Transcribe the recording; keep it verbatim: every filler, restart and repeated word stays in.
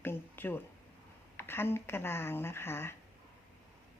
เป็นจุด ขั้นกลางนะคะ